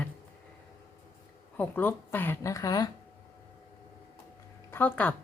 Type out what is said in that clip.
8 6ลบ8นะคะ เท่ากับ